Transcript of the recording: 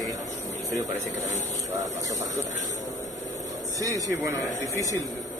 El frío parece que también pasó factura. Sí, bueno, difícil.